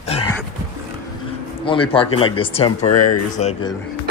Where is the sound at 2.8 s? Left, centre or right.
Left.